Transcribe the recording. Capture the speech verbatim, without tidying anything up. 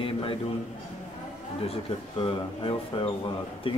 Meedoen. Dus ik heb uh, heel veel uh, dingen.